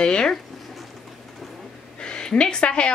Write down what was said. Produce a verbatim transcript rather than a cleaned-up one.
There. Next I have